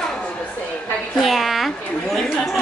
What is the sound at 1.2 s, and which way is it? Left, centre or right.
A woman's voice, centre.